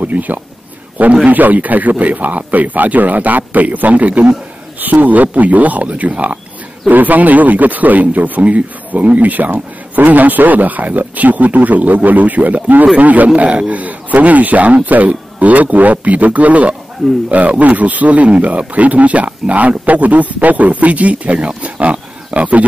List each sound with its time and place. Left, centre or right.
0.0 s a man's voice: right
13.3 s speech: right
21.6 s wild animals: right